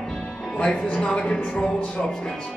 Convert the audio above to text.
Life is not a controlled substance.